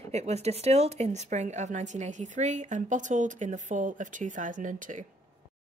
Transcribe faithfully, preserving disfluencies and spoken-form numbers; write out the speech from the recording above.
It was distilled in the spring of nineteen eighty-three and bottled in the fall of two thousand and two.